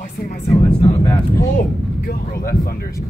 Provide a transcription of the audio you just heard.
I see him, I see him. No, that's not a bass, bro. Oh, God. Bro, that thunder is